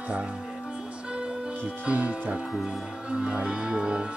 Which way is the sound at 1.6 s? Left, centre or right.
Right.